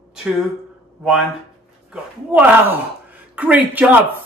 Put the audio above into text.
2, 1, go. Wow, great job.